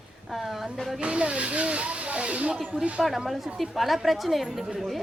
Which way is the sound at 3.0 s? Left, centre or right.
Centre.